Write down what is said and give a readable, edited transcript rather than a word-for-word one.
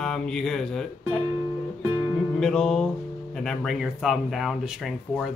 You go to middle and then bring your thumb down to string 4.